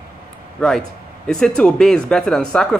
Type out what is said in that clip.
Right. It said to obey is better than sacrifice.